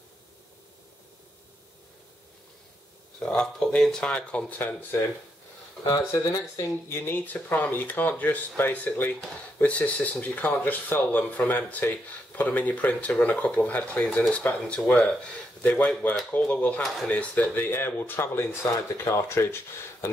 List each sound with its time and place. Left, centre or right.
3.2 s speech: centre
4.5 s speech: left
6.2 s speech: left
7.0 s speech: left